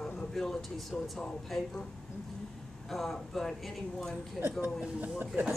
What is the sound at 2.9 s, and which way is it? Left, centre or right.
Speech, centre.